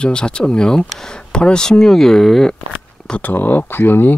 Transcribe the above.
4.0 8월 16일부터 구현이